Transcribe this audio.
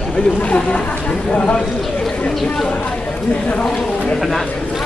คณะ